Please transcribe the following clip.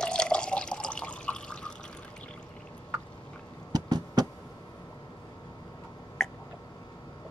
(no speech)